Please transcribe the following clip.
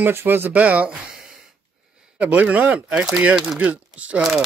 Much was about. Believe it or not, actually has a good